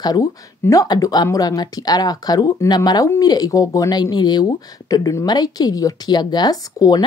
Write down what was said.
No andũ a Murang'a ti arakaru na maraumire igongona-inĩ rĩu tondũ nĩmaraikĩirio teargas kuona.